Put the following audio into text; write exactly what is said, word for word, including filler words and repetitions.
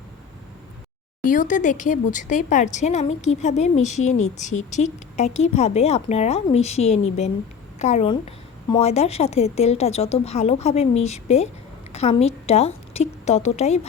ভিডিওতে দেখে বুঝতেই পারছেন আমি কিভাবে মিশিয়ে নিচ্ছি। ঠিক একইভাবে আপনারা মিশিয়ে নেবেন, কারণ ময়দার সাথে তেলটা যত ভালোভাবে মিশবে খামিরটা ঠিক ততটাই।